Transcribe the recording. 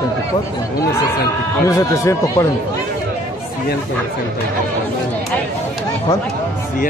1.64. 1740. 164. ¿Cuánto?